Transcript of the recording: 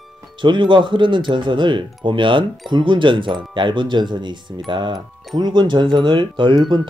전류가 흐르는 전선을 보면 굵은 전선, 얇은 전선이 있습니다. 굵은 전선을 넓은